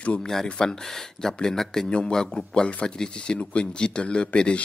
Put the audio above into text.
7 fan. Jàppale nag ñoom waa groupe Walfadjri ci seenu ko njiital PDG.